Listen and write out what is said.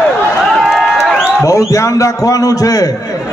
બહુ ધ્યાન રાખવાનું છે.